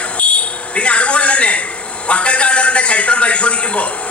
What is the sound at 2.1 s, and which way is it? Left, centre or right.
A man's voice, left.